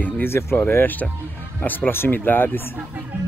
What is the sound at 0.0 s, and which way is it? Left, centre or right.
Speech, left.